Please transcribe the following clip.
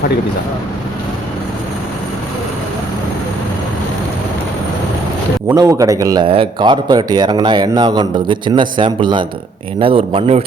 40 ருபீஸா? உணவு கடைகளில் கார்ப்பரேட் இறங்குனா என்ன ஆகுன்றதுக்கு சின்ன சாம்பிள் தான் இது. என்னது ஒரு பண்ணு.